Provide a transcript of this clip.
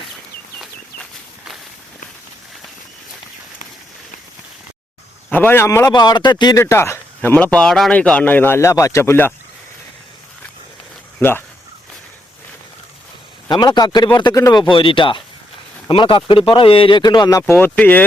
അപ്പൊ നമ്മളെ പാടത്തെത്തിയിട്ടാ. നമ്മളെ പാടാണ് ഈ കാണുന്നത്. നല്ല പച്ചപ്പുല്ല. ഇതാ നമ്മളെ കക്കടിപ്പുറത്തേക്കുണ്ട് പോരിട്ടാ. നമ്മളെ കക്കടിപ്പുറം ഏരിയക്കുണ്ട് വന്നാ പോത്ത്.